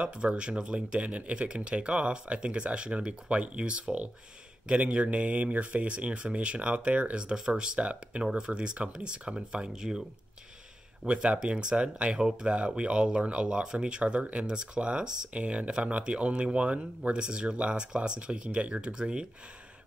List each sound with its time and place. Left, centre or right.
0.0 s speech: right
11.1 s speech: centre